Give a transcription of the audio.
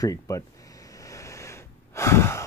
But.